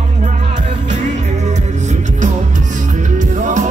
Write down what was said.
Right at the exit from the state.